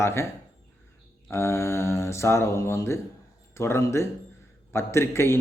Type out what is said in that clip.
Sir அவங்க வந்து தொடர்ந்து பத்திரிகையின்.